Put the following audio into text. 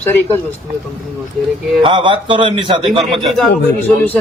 Sir, એક જ વસ્તુ છે કંપનીનું અત્યારે કે હા, વાત કરો એમની સાથે, કર્મચારી. Immediately તો આનું કોઈ રિઝોલ્યુશન.